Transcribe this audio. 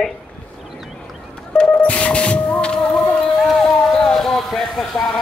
Bester Starter.